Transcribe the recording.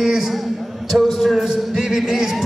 Toasters, DVDs.